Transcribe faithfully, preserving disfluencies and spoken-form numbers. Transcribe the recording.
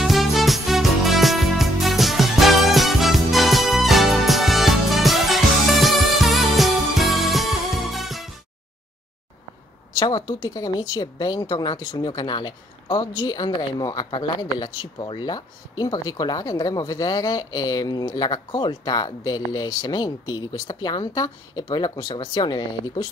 Ciao a tutti cari amici e bentornati sul mio canale. Oggi andremo a parlare della cipolla, in particolare andremo a vedere ehm, la raccolta delle sementi di questa pianta e poi la conservazione di quest'ultima.